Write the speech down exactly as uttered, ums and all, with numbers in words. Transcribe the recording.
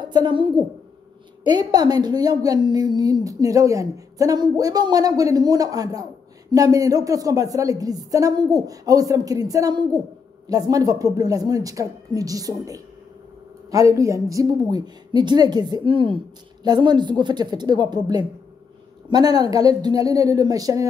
Sana Mungu. Eba maendeleo yangu ya ni, ni, ni rao yani. Sana Mungu eba mwanangu ile nimuona andao. Na menendo kila siku kwamba sira l'église. Sana Mungu au sira mkirini. Sana Mungu. Lazima niva problem, lazima nijika nijisonde. Haleluya, nijibubuwe, nijiregeze. Mm. Lazima nizungo fete fete be kwa problem. Maana na ngale dunia lene lele maisha.